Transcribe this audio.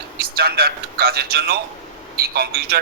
Standard কাজের জন্য এই কম্পিউটার।